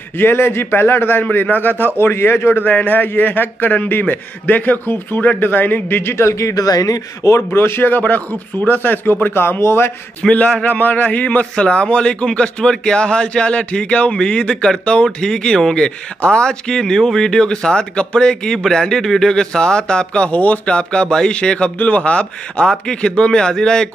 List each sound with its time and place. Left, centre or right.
0.2 s a man's voice: left
2.0 s a man's voice: left
2.6 s a man's voice: left
7.3 s speech: left
8.0 s speech: left
10.2 s a man's voice: centre
10.6 s a man's voice: left; by 23.9 s centre